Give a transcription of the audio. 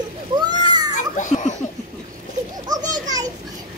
Wow! Okay, guys.